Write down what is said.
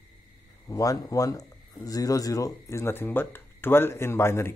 1100 is nothing but 12 in binary.